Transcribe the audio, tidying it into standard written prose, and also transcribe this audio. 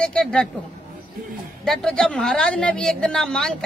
के डटो डटो। जब महाराज ने भी एक दिन मांग।